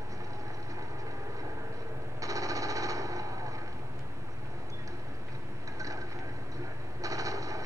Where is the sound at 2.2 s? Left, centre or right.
Right.